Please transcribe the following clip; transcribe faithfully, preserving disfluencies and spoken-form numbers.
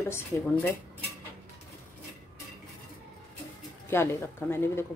बस ये बुन गए। क्या ले रखा मैंने भी देखो।